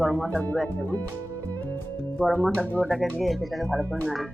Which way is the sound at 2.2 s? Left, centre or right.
Left.